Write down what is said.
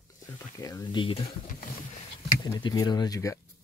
Pakai LED gitu. Vanity mirror juga.